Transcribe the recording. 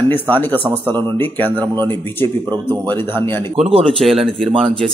అన్ని స్థానిక సంస్థల నుండి కేంద్రంలోని బీజేపీ ప్రభుత్వం వరి ధాన్యాన్ని కొనుగోలు చేయాలని తీర్మానం చేసి.